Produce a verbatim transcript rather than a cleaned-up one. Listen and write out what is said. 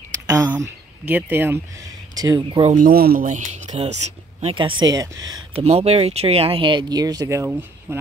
um, get them to grow normally. 'Cause like I said, the mulberry tree I had years ago when